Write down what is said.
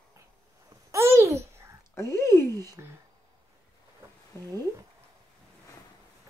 에이. 에이.